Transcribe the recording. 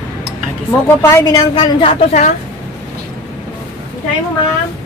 Moko pay binangkal unsa ato sa? Unsay mo, ma'am?